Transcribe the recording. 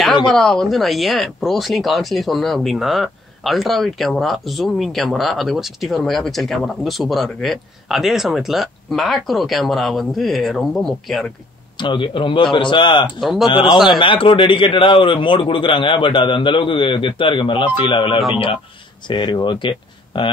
Camera வந்து நான் ஏன் ப்ரோஸ்லையும் கான்ஸ்லையும் சொன்னேன் அப்படின்னா, ultra wide camera, zooming camera, அதுக்கப்புறம் 64 mega pixel camera வந்து சூப்பரா இருக்கு. அதே சமயத்துல மேக்ரோ கேமரா வந்து ரொம்ப முக்கியம் இருக்கு. ஓகே, ரொம்ப பெருசா. ரொம்ப பெருசா. அவங்க மேக்ரோ டெடிகேட்டடா ஒரு மோட் கொடுக்குறாங்க. பட் அது அந்த அளவுக்கு கெத்தா இருக்க மாதிரிலாம் ஃபீல் ஆகல அப்படிங்கிறா. சரி, ஓகே.